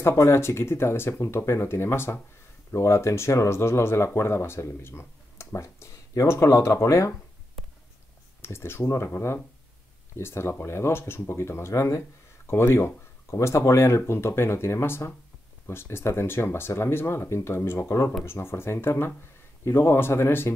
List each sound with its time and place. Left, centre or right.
0.0 s speech: left
8.4 s speech: left